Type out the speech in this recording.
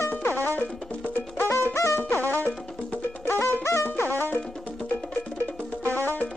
(no speech)